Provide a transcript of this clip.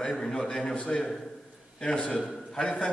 Favor. You know what Daniel said? Daniel said, how do you think